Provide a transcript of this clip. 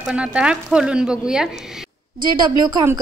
आपण आता हा खोलून बघूया. GW. Khamkar.